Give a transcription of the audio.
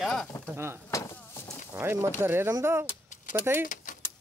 हाँ, हिम्मत कर रहे तुम तो कतई।